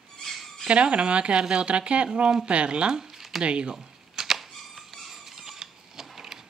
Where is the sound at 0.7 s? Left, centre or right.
Right.